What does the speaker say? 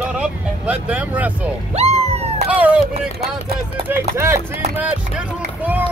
Shut up and let them wrestle. Our opening contest is a tag team match scheduled for